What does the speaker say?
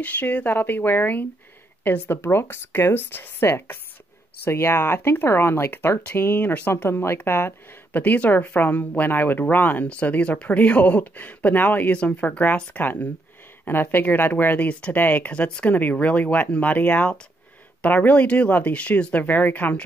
Shoe that I'll be wearing is the Brooks Ghost 6. So yeah, I think they're on like 13 or something like that. But these are from when I would run, so these are pretty old. But now I use them for grass cutting. And I figured I'd wear these today because it's going to be really wet and muddy out. But I really do love these shoes. They're very comfortable.